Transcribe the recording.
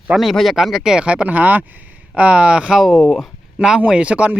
ตอนนี้พ่อใหญ่กันก็แก้ไขปัญหาข้าวนาห้วยซะก่อน